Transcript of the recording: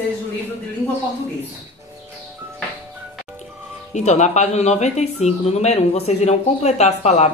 Do livro de língua portuguesa. Então, na página 95, no número 1, vocês irão completar as palavras.